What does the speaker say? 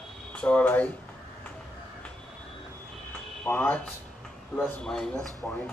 चौड़ाई 5 ±.